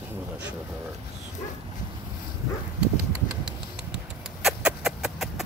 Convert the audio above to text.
Ooh, that sure hurts.